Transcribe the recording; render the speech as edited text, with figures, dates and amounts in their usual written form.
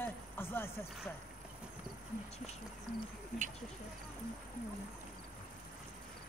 A zlé sestře.